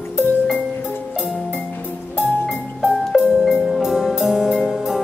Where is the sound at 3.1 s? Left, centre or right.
Centre.